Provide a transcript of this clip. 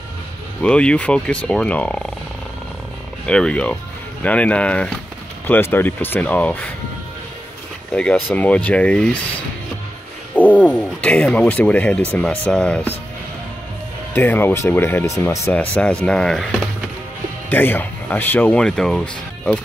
Will you focus or not? There we go. 99 plus 30% off. They got some more J's. Oh, damn, I wish they would have had this in my size. Damn, I wish they would have had this in my size. Size 9. Damn, I sure wanted those. Of